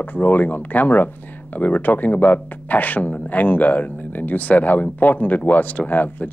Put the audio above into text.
Rolling on camera, we were talking about passion and anger, and you said how important it was to have the